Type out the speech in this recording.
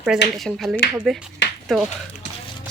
Presentation ভালোই হবে। তো।